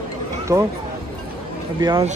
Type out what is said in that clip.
तो अभी आज।